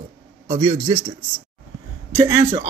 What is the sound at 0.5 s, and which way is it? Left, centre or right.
Speech, centre.